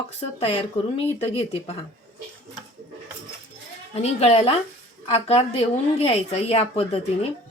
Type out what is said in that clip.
Box तयार करून मी इथं घेते पहा. आणि गळ्याला आकार देऊन घ्यायचा या पद्धतीने.